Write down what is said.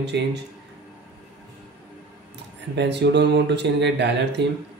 Change. And once you don't want to change guys dialer theme.